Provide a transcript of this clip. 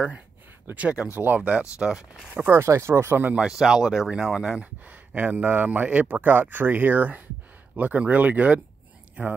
The chickens love that stuff. Of course, I throw some in my salad every now and then. And my apricot tree here, looking really good.